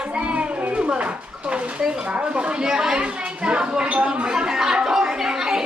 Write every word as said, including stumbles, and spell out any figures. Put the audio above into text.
មើលឃើញទេលោកបង នេះឯងបងមិនថា។